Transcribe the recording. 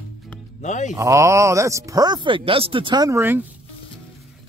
Nice. Oh, that's perfect. That's the 10 ring.